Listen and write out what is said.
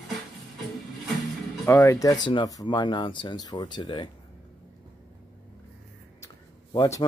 Alright, that's enough of my nonsense for today. Watch my